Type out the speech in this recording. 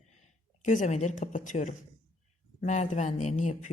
Gözlemeleri kapatıyorum. Merdivenlerini yapıyorum.